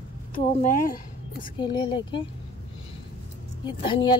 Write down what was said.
तो मैं इसके लिए लेके ये धनिया।